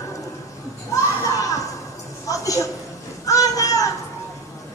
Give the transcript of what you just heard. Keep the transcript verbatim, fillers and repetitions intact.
Anna! Oddio! Anna!